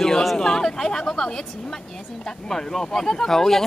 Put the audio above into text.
翻去睇下嗰嚿嘢似乜嘢先得。咁咪咯，好影。